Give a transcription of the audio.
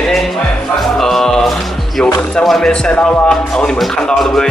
呢，有人在外面 set up 啦，然后你们看到对不对？